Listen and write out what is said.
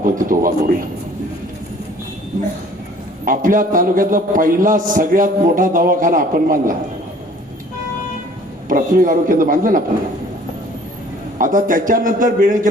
आपण तिथं उभा करूया. आपल्या तालुक्यातला पहिला सगळ्यात मोठा दवाखाना आपण बांधला, प्राथमिक आरोग्य केंद्र बांधलं ना आपण. आता त्याच्यानंतर बेळंकी.